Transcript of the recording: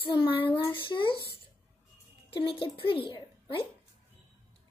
Some eyelashes to make it prettier, right?